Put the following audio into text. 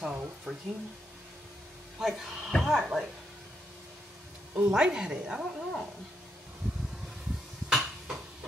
So freaking like hot, like lightheaded. I don't know.